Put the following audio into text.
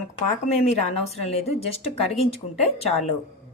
పాకమేమీ రానవసరం లేదు, జస్ట్ కరిగించుకుంటే చాలు.